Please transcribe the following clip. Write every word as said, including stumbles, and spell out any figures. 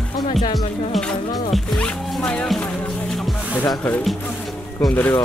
我咪就係問佢係咪掹落啲？唔係啊，唔係啊，係咁樣。你睇下佢，估唔到呢個。